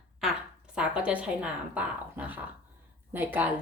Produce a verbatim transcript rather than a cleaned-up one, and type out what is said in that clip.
อ่ะสาก็จะใช้น้ำเปล่านะคะ ในการ